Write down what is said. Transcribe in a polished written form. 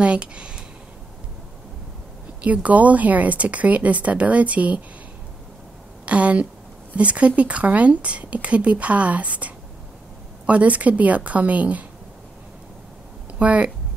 Like, your goal here is to create this stability, and this could be current, it could be past, or this could be upcoming, where